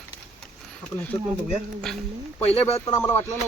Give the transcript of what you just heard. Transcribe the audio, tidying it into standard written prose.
आपण ह्याच्यात पण बघूया. पहिल्या वेळात पण आम्हाला वाटलं.